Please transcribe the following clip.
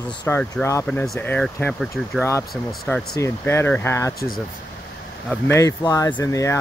Will start dropping as the air temperature drops, and we'll start seeing better hatches of mayflies in the